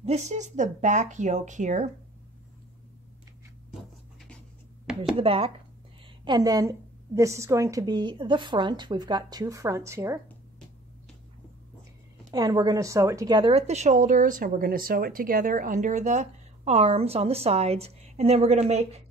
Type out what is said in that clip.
This is the back yoke here. Here's the back. And then this is going to be the front. We've got two fronts here. And we're going to sew it together at the shoulders, and we're going to sew it together under the arms on the sides. And then we're going to make